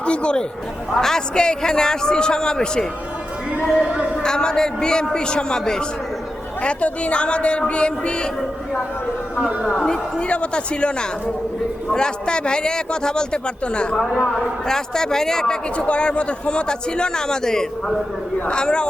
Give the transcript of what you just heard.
কি করে? আজকে এখানে আসছি সমাবেশে, আমাদের বিএনপি সমাবেশ। এতদিন আমাদের বিএনপি নীরবতা ছিল না, রাস্তায় বাইরে কথা বলতে পারতো না, রাস্তায় বাইরে একটা কিছু করার মতো ক্ষমতা ছিল না আমাদের। আমরা।